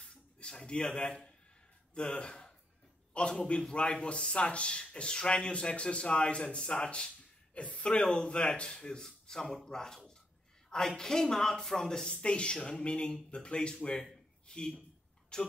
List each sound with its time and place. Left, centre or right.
0.0 s a sound: left
0.9 s a man's voice: centre
11.0 s speech: centre
12.2 s speech: left